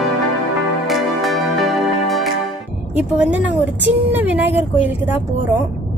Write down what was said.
இப்போ வந்து நாங்கள் ஒரு சின்ன விநாயகர் கோயிலுக்கு தான் போகிறோம்.